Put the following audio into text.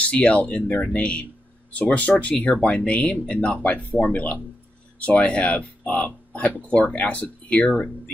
HCl in their name. So we're searching here by name and not by formula. So I have hypochloric acid here.